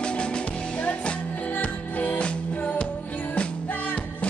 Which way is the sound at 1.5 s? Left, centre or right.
Left.